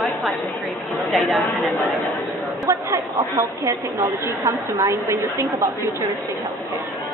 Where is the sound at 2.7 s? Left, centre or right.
Right.